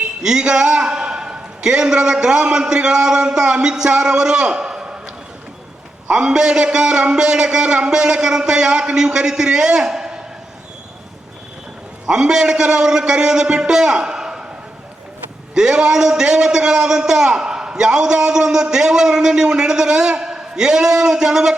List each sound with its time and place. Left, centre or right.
0.2 s a man's voice: centre
6.1 s a man's voice: centre
12.0 s a man's voice: centre
15.5 s a man's voice: centre